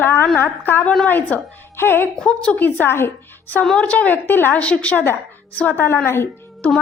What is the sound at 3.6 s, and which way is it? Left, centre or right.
A woman's voice, centre.